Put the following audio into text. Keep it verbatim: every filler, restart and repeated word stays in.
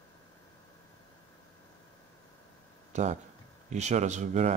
Так, еще раз выбираем.